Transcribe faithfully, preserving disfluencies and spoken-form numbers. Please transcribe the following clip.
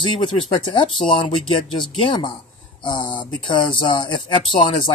Z with respect to epsilon, we get just gamma, uh, because uh, if epsilon is like